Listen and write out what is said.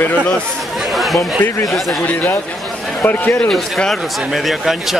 Pero los mompirris de seguridad parquearon los carros en media cancha.